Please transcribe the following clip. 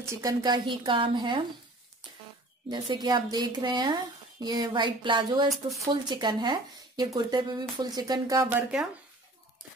Chicken का ही काम है। जैसे कि आप देख रहे हैं ये वाइट प्लाजो है, इस पर फुल चिकन है। ये कुर्ते पे भी फुल चिकन का वर्क है।